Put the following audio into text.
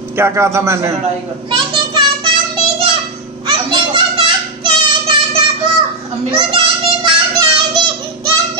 क्या कहा था मैंने? लड़ाई करते। मैंने कहा था अम्मी से, अम्मी को। अम्मी को।